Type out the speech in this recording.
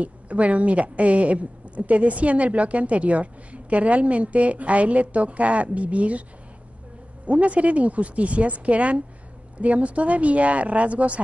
Bueno, mira, te decía en el bloque anterior que realmente a él le toca vivir una serie de injusticias que eran, digamos, todavía rasgos.